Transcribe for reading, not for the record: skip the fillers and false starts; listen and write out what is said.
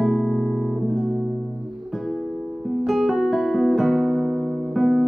(no speech)